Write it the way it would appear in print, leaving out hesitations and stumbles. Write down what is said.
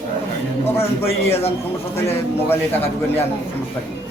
Operation করে নিয়ে যান, সমস্যা তাহলে মোবাইলে টাকা ঢুকে নিয়ে আন, সমস্যা কি?